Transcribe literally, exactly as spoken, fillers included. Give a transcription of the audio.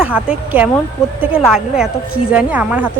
হাতে কেমন কোত্থেকে লাগলো এত কি জানি, আমার হাতে।